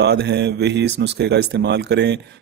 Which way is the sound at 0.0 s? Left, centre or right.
Right.